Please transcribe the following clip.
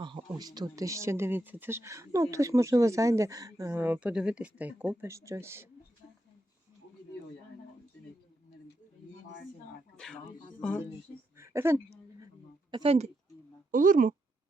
Ага, ось тут ще дивіться, це ж, ну, хтось, можливо, зайде подивитись та й купить щось. Ага. Efendim, efendi, olur mu?